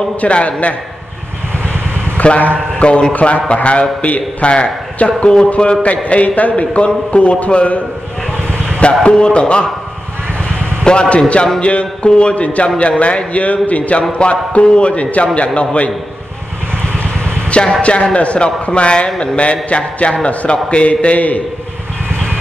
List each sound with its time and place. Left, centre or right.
0.2 s a man's voice: left
2.1 s a man's voice: left
8.5 s vehicle: left
9.0 s a man's voice: centre
10.8 s a man's voice: centre
17.5 s a man's voice: left